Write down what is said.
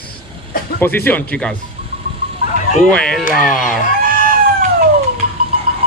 Posición, chicas. ¡Huela!